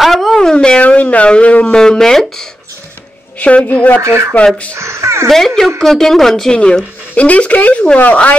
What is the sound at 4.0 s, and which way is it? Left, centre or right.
Speech, right.